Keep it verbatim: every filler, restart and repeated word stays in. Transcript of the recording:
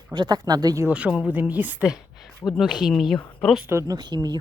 Вже так надоїло, що ми будемо їсти одну хімію. Просто одну хімію.